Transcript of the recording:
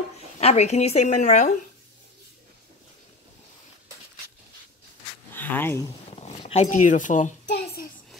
Aubrey, can you say Monroe? Hi. Hi, beautiful.